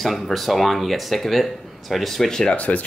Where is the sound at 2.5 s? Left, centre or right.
Left.